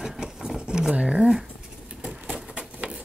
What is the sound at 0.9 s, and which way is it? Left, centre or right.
Speech, right.